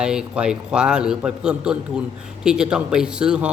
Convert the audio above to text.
ไขว่คว้าหรือไปเพิ่มต้นทุนที่จะต้องไปซื้อฮอ